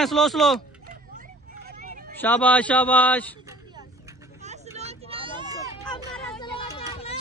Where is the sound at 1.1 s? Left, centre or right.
Right.